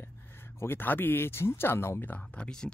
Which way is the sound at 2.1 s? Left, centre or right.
Centre.